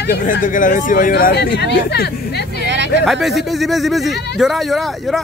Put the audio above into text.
Yo siento que la Bessy va a llorar. Ay, Bessy, Bessy, Bessy, Bessy. Llora, llora, llora.